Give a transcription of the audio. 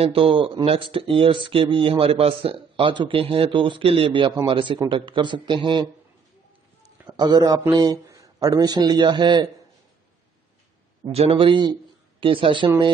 तो next years के भी हमारे पास आ चुके हैं, तो उसके लिए भी आप हमारे से कांटेक्ट कर सकते हैं। अगर आपने एडमिशन लिया है जनवरी के सेशन में।